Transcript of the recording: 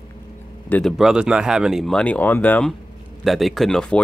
Did the brothers not have any money on them that they couldn't afford?